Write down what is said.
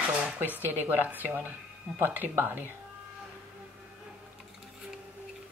Con queste decorazioni un po' tribali.